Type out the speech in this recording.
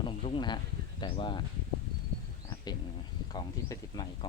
นมรุ้งนะฮะแต่ว่า เป็นของที่ผลิตใหม่ของ